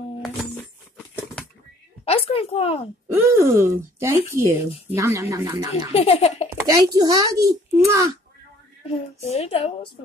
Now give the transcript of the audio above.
Ice cream cone. Ooh, thank you. Nom, nom, nom, nom, nom, nom. Thank you, Huggy. Mwah. That was.